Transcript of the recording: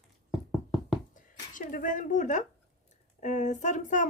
Şimdi benim burada sarımsağım.